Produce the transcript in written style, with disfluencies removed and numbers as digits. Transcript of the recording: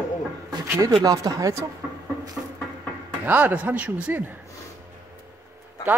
Okay, do laaft die Heizung. Ja, das han ich schon gesehen.